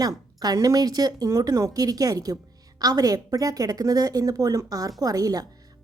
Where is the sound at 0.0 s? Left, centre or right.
Right.